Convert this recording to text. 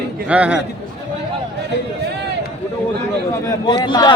হ্যাঁ হ্যাঁ।